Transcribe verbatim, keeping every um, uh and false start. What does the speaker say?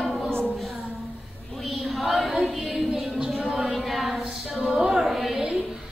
We hope you enjoyed our story.